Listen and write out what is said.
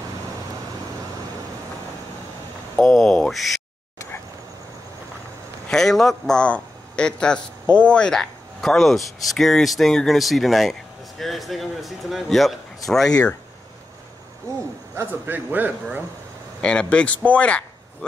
Oh, Hey, look, Mom. It's a spider. Carlos, scariest thing you're going to see tonight. The scariest thing I'm going to see tonight? Yep, it's right here. Ooh, that's a big web, bro. And a big spider.